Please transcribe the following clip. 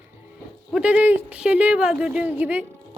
Burada da şeyler var gördüğünüz gibi.